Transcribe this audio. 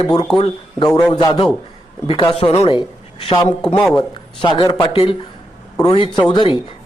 Burkul, Gaurav Jadhav, Vikas Sonawane, Shyam Kumawat, Sagar Patil, Rohit Chaudhari.